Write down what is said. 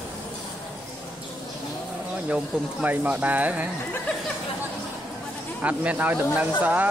ញោមភូមិថ្មីមកដែរណាអត់មានឲ្យដំណឹងសោះ។